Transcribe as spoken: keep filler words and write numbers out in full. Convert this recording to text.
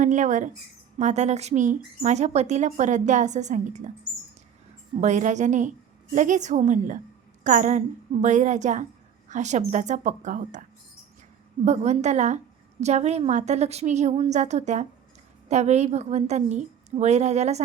म्हणल्यावर माता लक्ष्मी माझ्या पतीला परत द्या असं सांगितलं. बळीराजाने लगेच हो म्हणलं, कारण बळीराजा हा शब्दाचा पक्का होता. भगवंताला ज्यावेळी माता लक्ष्मी घेऊन जात होत्या त्यावेळी भगवंतांनी बळीराजाला.